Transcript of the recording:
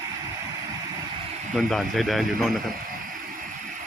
นนด่านชายแดนอยู่โน่นนะครับ